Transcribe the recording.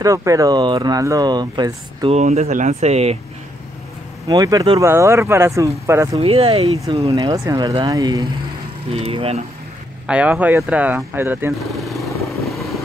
Pero Ronaldo pues tuvo un desenlace muy perturbador para su vida y su negocio, ¿verdad? Y bueno, allá abajo hay otra tienda.